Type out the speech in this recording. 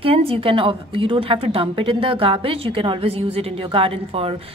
You don't have to dump it in the garbage. You can always use it in your garden for